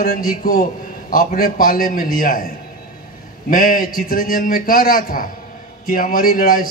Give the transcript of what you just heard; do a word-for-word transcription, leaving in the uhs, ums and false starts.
सोरेन जी को अपने पाले में लिया है। मैं चितरंजन में कह रहा था कि हमारी लड़ाई।